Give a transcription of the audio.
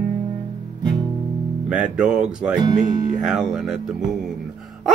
Mad dogs like me howling at the moon.